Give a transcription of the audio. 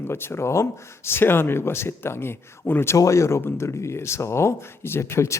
것처럼 새 하늘과 새 땅이 오늘 저와 여러분들을 위해서 이제 펼쳐.